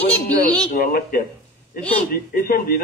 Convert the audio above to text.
Les billets. La caisse. Iṣurdiyen.